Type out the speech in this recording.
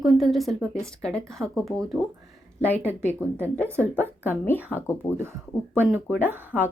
ಅಂತಂದರೆ ಸ್ವಲ್ಪ ಪೇಸ್ಟ್ ಖಡಕ್ ಹಾಕೋಬೋದು, ಲೈಟಾಗಿ ಬೇಕು ಅಂತಂದರೆ ಸ್ವಲ್ಪ ಕಮ್ಮಿ ಹಾಕೋಬೋದು. ಉಪ್ಪನ್ನು ಕೂಡ.